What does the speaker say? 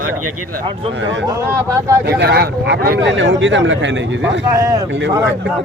810. આપણે લઈને હું બીજામાં લખાઈ નાખી છે. લેવું.